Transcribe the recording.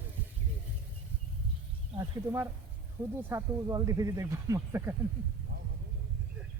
আজকে তোমার শুধু ছাতু জল দিয়ে ভেজে দেখবো মাছ।